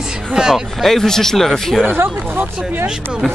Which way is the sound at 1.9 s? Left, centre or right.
Right.